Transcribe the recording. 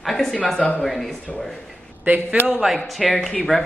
I could see myself wearing these to work. They feel like Cherokee.